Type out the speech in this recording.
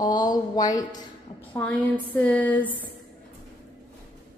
All white appliances.